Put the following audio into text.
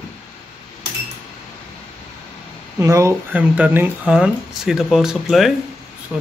Now I am turning on, see the power supply. So